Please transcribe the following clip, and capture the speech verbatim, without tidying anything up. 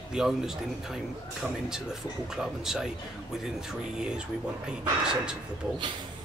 The owners didn't came, come into the football club and say, within three years we want eighty percent of the ball.